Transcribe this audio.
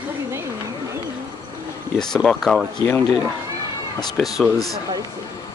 E esse local aqui é onde as pessoas.